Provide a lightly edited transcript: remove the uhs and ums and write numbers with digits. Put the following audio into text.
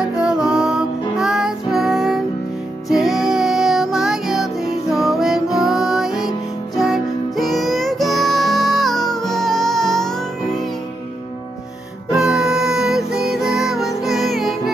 The long eyes firm, till my guilty soul in glory turn to Calvary. Mercy that was great and